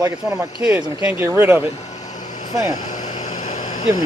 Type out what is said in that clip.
Like it's one of my kids and I can't get rid of it. Fam, give me.